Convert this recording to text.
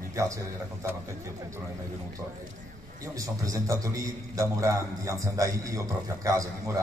Mi piace raccontarlo per chi appunto non è mai venuto. Io mi sono presentato lì da Morandi, anzi andai io proprio a casa di Morandi.